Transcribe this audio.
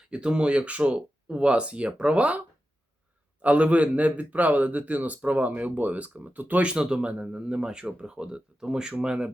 І тому, якщо у вас є права, але ви не відправили дитину з правами і обов'язками, то точно до мене нема чого приходити, тому що в мене